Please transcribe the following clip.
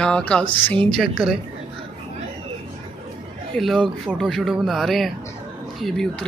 यहाँ का scene check करें, ये लोग फ़ोटो शोटो बना रहे हैं, ये भी उतरे।